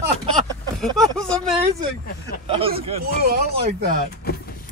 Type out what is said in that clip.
That was amazing. That was good. Blew out like that.